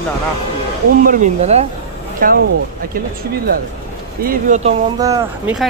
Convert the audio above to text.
11 mingdan kami bor. Akalar, tushib beriladi. И bu yoq tomonda mexanik.